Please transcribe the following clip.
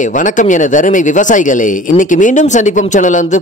வணக்கம் என தருமை விவசாயிகளே, இன்னைக்கு மீண்டும் சந்திப்போம் சேனல் வந்து.